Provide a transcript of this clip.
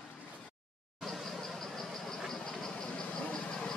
(no speech)